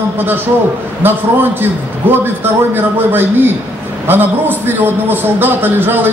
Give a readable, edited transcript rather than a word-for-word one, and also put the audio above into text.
Он подошел на фронте в годы Второй мировой войны, а на бруствере у одного солдата лежала.